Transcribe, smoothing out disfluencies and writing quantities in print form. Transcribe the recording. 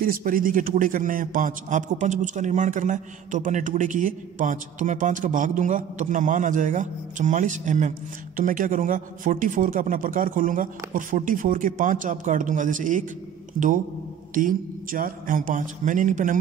फिर इस परिधि के टुकड़े करने हैं 5। आपको पंचभुज का निर्माण करना है तो अपन ने टुकड़े किए 5, तो मैं 5 का भाग दूंगा तो अपना मान आ जाएगा 44 mm। तो मैं क्या करूंगा, 44 का अपना प्रकार खोलूंगा और 44 के 5 चाप काट दूंगा, जैसे 1 2 3 4 एवं 5। मैंने इन पर नंबर।